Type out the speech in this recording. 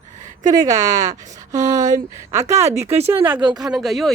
그래가 아까 니커 시원하건 하는 거 요.